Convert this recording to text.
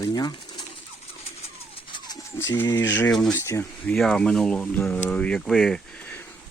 Цієї живності. Я минуло, як ви.